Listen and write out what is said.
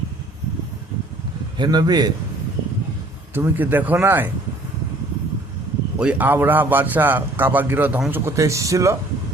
হে নবী, তুমি কি দেখো নাই ওই আবরাহা বাদশাহ কাবা গৃহ ধ্বংস করতে এসেছিল?